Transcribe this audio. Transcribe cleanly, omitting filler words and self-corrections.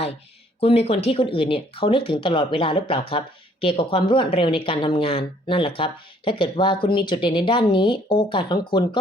คุณเป็นคนที่คนอื่นเนี่ยเขานึกถึงตลอดเวลาหรือเปล่าครับ เกี่ยวกับความรวดเร็วในการทำงานนั่นแหละครับ ถ้าเกิดว่าคุณมีจุดเด่นในด้านนี้ โอกาสของคุณก็